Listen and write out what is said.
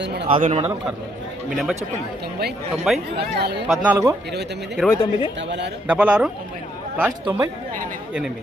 ఆదోని మండలం, కర్నూలు. మీ నెంబర్ చెప్పండి. 90. 90. 14. 14. 29. 29. 66. 66. లాస్ట్ 98.